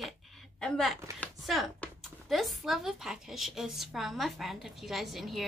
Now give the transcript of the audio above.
Okay, I'm back. So this lovely package is from my friend. If you guys didn't hear.